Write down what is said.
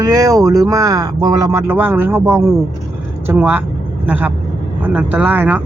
ร็วๆ หรือมาบ่ระมัดระวัง หรือเฮาบ่ฮู้จังหวะนะครับ มันอันตรายเนาะ